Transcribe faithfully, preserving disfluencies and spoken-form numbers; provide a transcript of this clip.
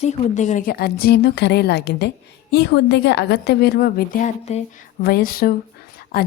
ಈ ಹುದ್ದೆಗಳಿಗೆ ಅರ್ಜಿಯನ್ನು ಕರೆಯಲಾಗಿದೆ. ಈ ಹುದ್ದೆಗೆ ಅಗತ್ಯವಿರುವ ವಿದ್ಯಾರ್ಹತೆ, ವಯಸ್ಸು.